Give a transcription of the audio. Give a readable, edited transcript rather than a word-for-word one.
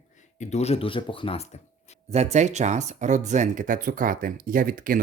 І дуже-дуже пухнасте. За цей час родзинки та цукати я відкинув.